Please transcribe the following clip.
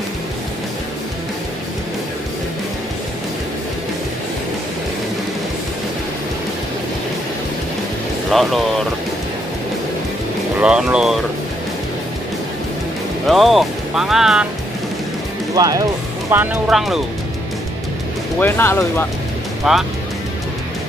Delok, Lur. Delok, Lur. Yo, pangan. Iwake umpane urang lho. Enak lho iwak, Pak.